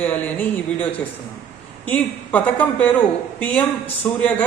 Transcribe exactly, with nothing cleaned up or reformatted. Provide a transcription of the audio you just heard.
చేయాలి అని ఈ వీడియో చేస్తున్నాను. ఈ పథకం పేరు పిఎం సూర్యఘర్.